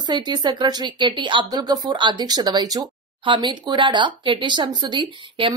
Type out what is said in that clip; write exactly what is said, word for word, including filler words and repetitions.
Society secretary K T Abdul Gafoor അധ്യക്ഷത വഹിച്ചു. Hameed Koorad, K T Shamsuddin, M.